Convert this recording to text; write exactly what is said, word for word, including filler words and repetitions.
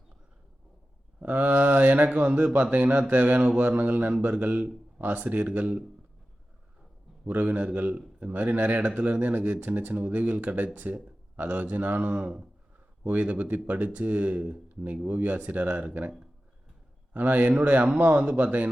எனக்கு வந்து பார்த்தீங்கன்னா தேவையான உபகரணங்கள் நண்பர்கள், ஆசிரியர்கள், உறவினர்கள் இது மாதிரி நிறைய இடத்துலேருந்து எனக்கு சின்ன சின்ன உதவிகள் கிடச்சி அதை வச்சு நானும் ஓவியத்தை பற்றி படித்து இன்றைக்கி ஓவிய ஆசிரியராக இருக்கிறேன். ஆனால் என்னுடைய அம்மா வந்து பார்த்தீங்கன்னா.